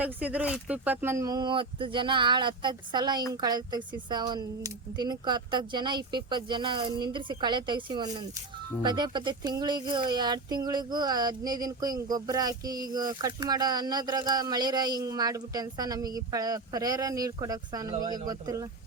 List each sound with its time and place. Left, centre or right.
0.0 s speech: centre